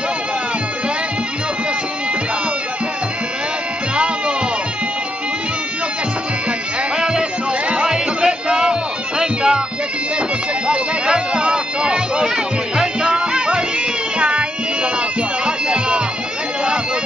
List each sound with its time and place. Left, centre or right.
7.0 s music: right
10.7 s bagpipes: right
12.7 s music: centre